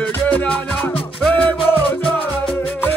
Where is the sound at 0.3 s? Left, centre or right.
Left.